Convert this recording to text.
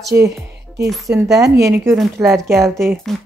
Dizisinden yeni görüntüler geldi.